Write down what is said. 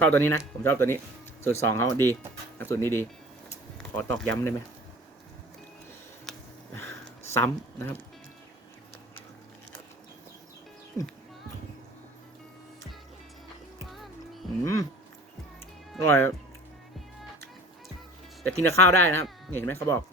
ชอบตัวนี้นะ ผมชอบตัวนี้ สูตรสองเขาดีนะสูตรนี้ดี ขอตอกย้ำได้ไหม ซ้ำนะครับ อร่อย แต่กินกับข้าวได้นะครับเห็นไหมเขาบอก